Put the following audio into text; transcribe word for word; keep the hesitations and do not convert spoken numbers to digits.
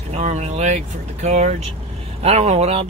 An arm and a leg for the cards. I don't know what I'll